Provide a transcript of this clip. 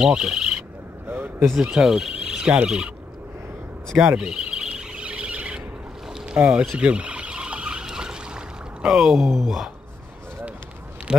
Walker. This is a toad. It's gotta be. It's gotta be. Oh, it's a good one. Oh.